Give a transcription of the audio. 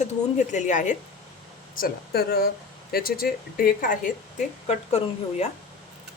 धुवून घेतलेली आहेत. चला तर याचे जे ढेक आहेत ते कट करून घेऊया.